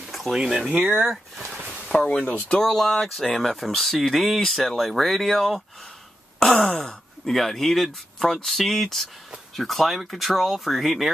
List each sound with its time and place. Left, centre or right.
0.3 s speech: centre
1.9 s speech: centre
2.4 s speech: centre